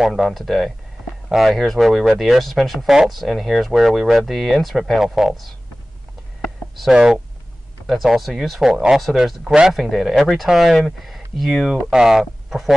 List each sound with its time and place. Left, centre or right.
0.0 s speech: centre
6.9 s speech: centre
7.8 s speech: centre
11.7 s speech: centre